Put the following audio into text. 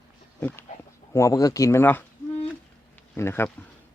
หัวมันก็กินมันเนาะ นี่นะครับ